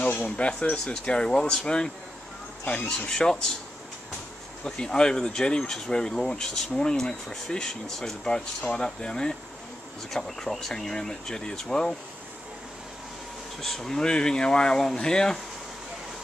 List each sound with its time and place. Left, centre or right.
0.2 s speech: left
1.1 s speech: centre
2.6 s speech: left
3.1 s speech: centre
4.6 s speech: centre
10.1 s speech: centre
13.6 s speech: centre